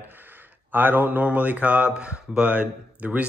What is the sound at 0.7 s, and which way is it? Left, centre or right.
Speech, right.